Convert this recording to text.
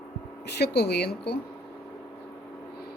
Щоковинку.